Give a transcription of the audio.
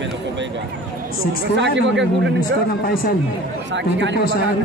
6-1 ang score ng Faisal. 24 sa